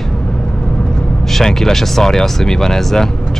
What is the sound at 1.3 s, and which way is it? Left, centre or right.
Speech, centre.